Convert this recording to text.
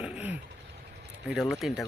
এটা হলো তিনটা।